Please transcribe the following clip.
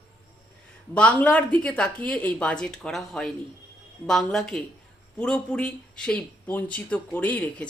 বাংলার দিকে তাকিয়ে এই বাজেট করা হয়নি, বাংলাকে পুরোপুরি সেই বঞ্চিত করেই রেখেছে।